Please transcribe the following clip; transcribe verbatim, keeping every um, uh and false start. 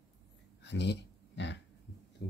อันนี้นะ